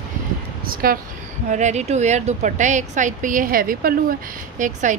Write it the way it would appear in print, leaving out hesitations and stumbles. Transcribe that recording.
इसका ready to where दुपट्टा है, एक साइड पे ये हैवी पल्लू है, एक साइड।